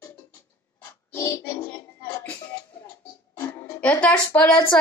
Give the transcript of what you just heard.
I będziemy na razie grać. Ja też polecam.